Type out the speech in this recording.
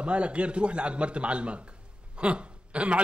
مالك غير تروح لعند مرت معلمك.